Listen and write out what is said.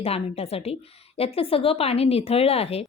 10 मिनिटासाठी. यातलं सगळं पाणी निथळलं आहे.